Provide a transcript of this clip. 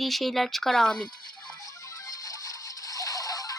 Şeyler çıkar, amin.